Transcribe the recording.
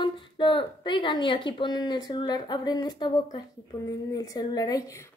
Lo pegan y aquí ponen el celular, abren esta boca y ponen el celular ahí.